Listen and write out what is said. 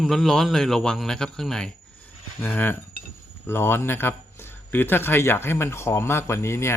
ร้อนๆเลยระวังนะครับข้างใน นะฮะ ร้อนนะครับ หรือถ้าใครอยากให้มันหอมมากกว่านี้เนี่ย